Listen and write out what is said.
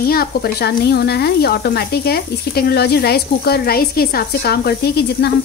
है, आपको परेशान नहीं होना है, ये ऑटोमेटिक है। इसकी technology rice cooker rice के हिसाब से काम करती है कि जितना हम